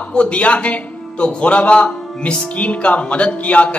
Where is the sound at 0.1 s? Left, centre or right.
Left.